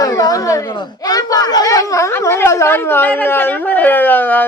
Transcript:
এ আপা, এই, আপনারা একটু গাড়িতে উঠাইবেন কেন আপারে?